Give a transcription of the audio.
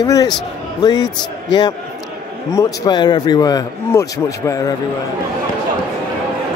Minutes, Leeds, yeah, much better everywhere. Much, much better everywhere.